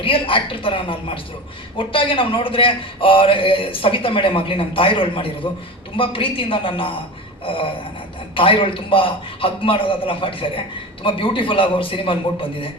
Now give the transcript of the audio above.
Real actor ಥರ ನಾನು ಮಾಡಿಸಿದ್ರು. ಒಟ್ಟಾಗಿ ನಾವು ನೋಡಿದ್ರೆ ಸವಿತಾ ಮೇಡಮ್ ಆಗಲಿ, ನಮ್ಮ ತಾಯಿ ರೋಲ್ ಮಾಡಿರೋದು ತುಂಬ ಪ್ರೀತಿಯಿಂದ ನನ್ನ ತಾಯಿ ರೋಲ್ ತುಂಬ ಹಗ್ ಮಾಡೋದು ಅದೆಲ್ಲ ಮಾಡಿದ್ದಾರೆ. ತುಂಬ ಬ್ಯೂಟಿಫುಲ್ ಆಗಿ ಅವ್ರ ಸಿನಿಮಾಲಿ ಮೂಡಿ ಬಂದಿದೆ.